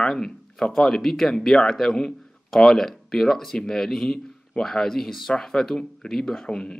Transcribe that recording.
فقال: بكم بعته؟ قال: برأس ماله، وهذه الصحفة ربح.